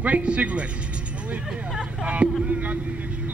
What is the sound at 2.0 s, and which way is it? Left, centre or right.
Speech, right.